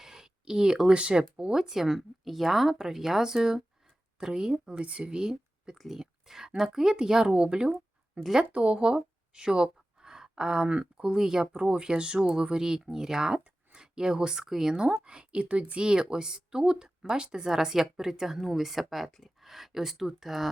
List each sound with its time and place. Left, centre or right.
0.0 s a sound: centre
0.9 s speech: centre
1.5 s a woman's voice: centre
5.7 s speech: centre
6.0 s a woman's voice: centre